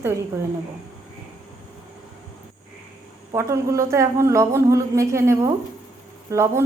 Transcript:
তৈরি করে নেব। পটলগুলোতে এখন লবণ হলুদ মেখে নেব। লবণ।